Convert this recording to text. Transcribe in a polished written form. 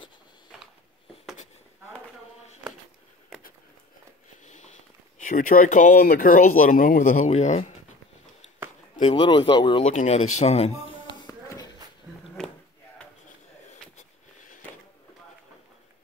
Should we try calling the girls, let them know where the hell we are? They literally thought we were looking at a sign.